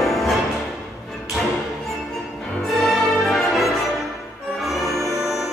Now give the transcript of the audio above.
(no speech)